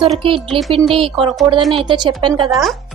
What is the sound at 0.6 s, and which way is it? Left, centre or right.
Speech, centre.